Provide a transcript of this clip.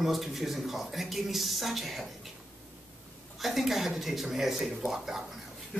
The most confusing calls, and it gave me such a headache. I think I had to take some ASA to block that one out.